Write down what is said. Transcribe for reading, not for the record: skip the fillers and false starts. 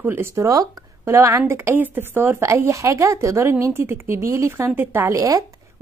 والاشتراك، ولو عندك اي استفسار في اي حاجة تقدري ان انتي تكتبيلي في خانة التعليقات.